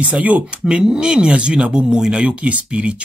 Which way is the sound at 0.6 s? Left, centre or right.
Centre.